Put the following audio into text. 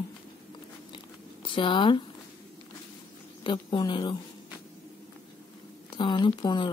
4, এটা 15, তার মানে 15।